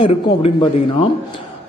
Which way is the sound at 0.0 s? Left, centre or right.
Centre.